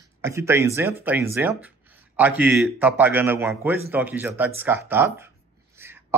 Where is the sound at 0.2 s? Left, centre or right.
Centre.